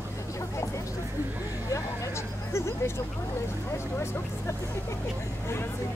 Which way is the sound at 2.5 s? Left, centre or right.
Left.